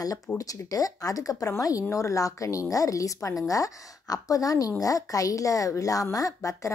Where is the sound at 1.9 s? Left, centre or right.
Left.